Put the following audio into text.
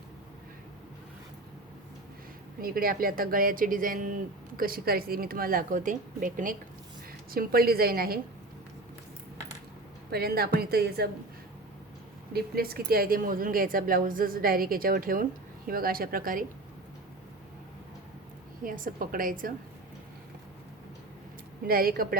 आणि इकडे आपल्या आता गळ्याची डिझाईन कशी करायची मी तुम्हाला दाखवते. Back neck simple design आहे. पहिल्यांदा आपण इथं याचा डीपनेस किती आहे ते मोजून घ्यायचा, ब्लाऊजच डायरेक्ट याच्यावर ठेवून. हे बघा, अशा प्रकारे हे असं पकडायचं डायरेक्ट कपड्या.